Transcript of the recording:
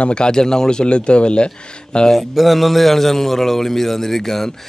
நம்ம காய்ச்சல்னா அவங்களுக்கு சொல்ல தேவையில்லை. இப்போ தான் வந்து அனுஷான் ஓரளவு ஒலிம்பி வந்துருக்கான்.